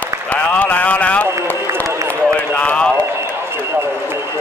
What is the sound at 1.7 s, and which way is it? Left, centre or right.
Run, right.